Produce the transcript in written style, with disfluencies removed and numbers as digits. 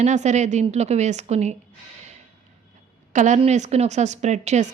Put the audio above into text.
అయినా సరే దీంట్లోకి వేసుకుని కలర్ని వేసుకుని ఒకసారి స్ప్రెడ్.